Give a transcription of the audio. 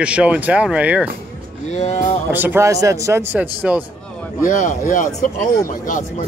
Show in town right here. Yeah. I'm surprised that sunset's still. Yeah. Oh my God! Somebody.